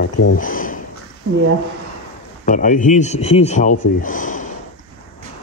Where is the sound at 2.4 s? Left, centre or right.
Centre.